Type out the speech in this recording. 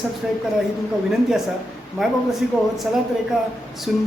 Subscribe करा ही तुमका विनंती असा. मायबाप रसिको, चला तर एका सुंदर.